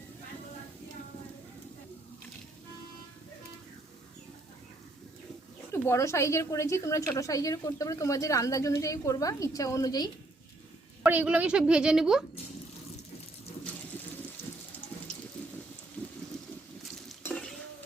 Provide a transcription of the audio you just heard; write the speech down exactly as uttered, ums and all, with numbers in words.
একটু বড় সাইজের করেছি, তোমরা ছোট সাইজের করতে পারো, তোমাদের আন্দাজ অনুযায়ী করবা, ইচ্ছা অনুযায়ী। পরে এগুলো আমি সব ভেজে নেব।